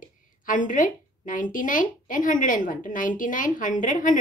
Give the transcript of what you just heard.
100, 99, then 101। तो 99, 100, 100।